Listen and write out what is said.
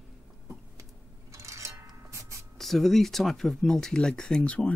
So for these type of multi-leg things, what I